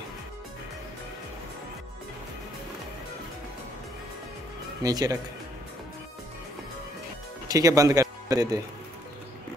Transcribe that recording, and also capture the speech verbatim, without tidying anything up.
नीचे रख। ठीक है, बंद कर दे दे।